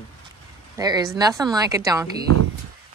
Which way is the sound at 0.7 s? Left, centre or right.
Centre.